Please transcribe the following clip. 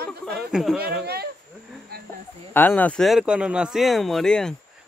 Al nacer, cuando nacían, morían.